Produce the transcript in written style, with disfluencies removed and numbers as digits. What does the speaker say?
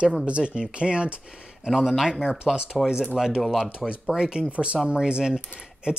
Different position, you can't. And on the Nightmare Plush toys, it led to a lot of toys breaking for some reason. It's